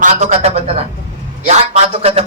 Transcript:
ಮಾತುಕತೆ ಬರ್ತದ. ಯಾಕೆ ಮಾತುಕತೆ?